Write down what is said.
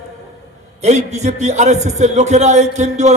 এই BJP RSS এর লোকেরা, এই কেন্দ্রীয়।